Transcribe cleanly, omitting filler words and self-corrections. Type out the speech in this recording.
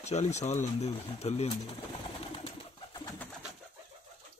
40 سال لاندے ہو تسی، تھلے آندے ہو۔